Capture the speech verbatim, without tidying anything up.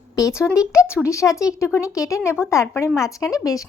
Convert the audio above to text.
পেছন দিকটা ছুরির সাহায্যে একটুখানি কেটে নেব, তারপরে মাঝখানে বেশ।